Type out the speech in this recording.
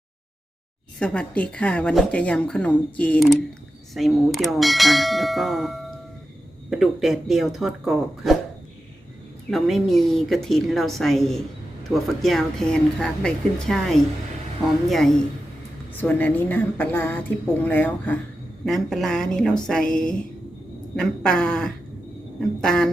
สวัสดีค่ะ วันนี้จะยำขนมจีน ใส่หมูยอค่ะ แล้วก็ ปลาดุกแดดเดียวทอดกรอบค่ะ เราไม่มีกระถินเราใส่ถั่วฝักยาวแทนค่ะ ใบขึ้นช่ายหอมใหญ่ ส่วนอันนี้น้ำปลาร้าที่ปรุงแล้วค่ะ น้ำปลาร้านี้เราใส่ น้ำปลา น้ำตาล